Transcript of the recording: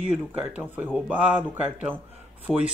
O cartão foi roubado, o cartão foi